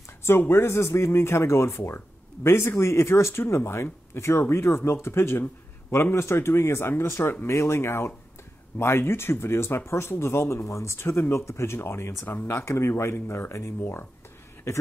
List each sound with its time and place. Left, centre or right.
0.5 s speech: left
14.7 s a man's voice: left